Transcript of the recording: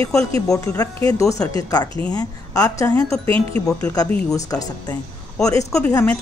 फेविकोल की बोतल रख के 2 सर्किल काट लिए हैं। आप चाहें तो पेंट की बोतल का भी यूज़ कर सकते हैं। और इसको भी हमें।